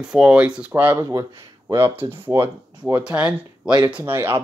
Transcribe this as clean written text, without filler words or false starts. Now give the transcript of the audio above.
408 subscribers. We're up to 410. Later tonight, I'll